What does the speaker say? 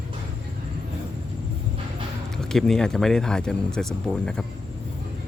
คลิปนี้อาจจะไม่ได้ถ่ายจนเสร็จสมบูรณ์นะครับ